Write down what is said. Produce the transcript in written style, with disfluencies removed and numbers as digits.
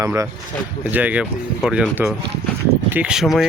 আমরা জায়গা পর্যন্ত ঠিক সময়ে।